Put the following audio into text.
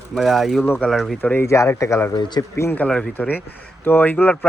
Yellow colour ভিতরে, এই যে আরেকটা কালার রয়েছে পিঙ্ক কালার ভিতরে। তো এইগুলোর।